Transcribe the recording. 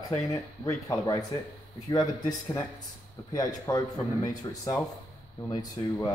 Clean it, recalibrate it. If you ever disconnect the pH probe from the meter itself, you'll need to